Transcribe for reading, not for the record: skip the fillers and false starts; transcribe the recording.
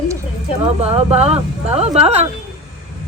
బావా బావా బావా బావా బావా.